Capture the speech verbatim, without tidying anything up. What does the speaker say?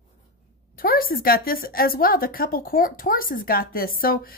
Taurus has got this as well. The couple Taurus has got this. So